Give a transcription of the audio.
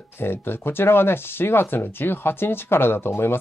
こちらはね、4月の18日からだと思います。